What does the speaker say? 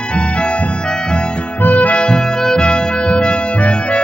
(no speech)